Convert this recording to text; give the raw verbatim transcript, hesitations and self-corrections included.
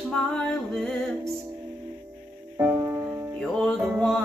My lips. You're the one.